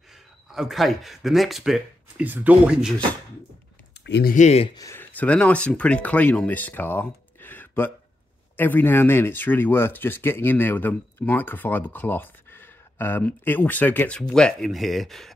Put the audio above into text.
Okay, the next bit is the door hinges in here. So they're nice and pretty clean on this car, but every now and then it's really worth just getting in there with a microfiber cloth. It also gets wet in here.